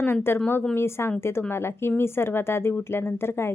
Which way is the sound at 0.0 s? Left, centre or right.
Left.